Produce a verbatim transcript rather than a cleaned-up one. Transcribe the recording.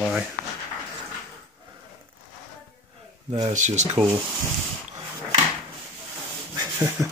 My, that's just cool.